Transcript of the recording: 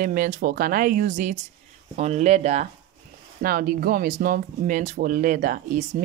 Meant for? Can I use it on leather? Now the gum is not meant for leather, it's